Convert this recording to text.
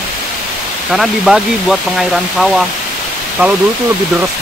Karena dibagi buat pengairan sawah. Kalau dulu tuh lebih deres.